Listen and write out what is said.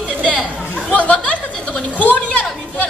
てて、もう私たちのとこに氷やら水やら。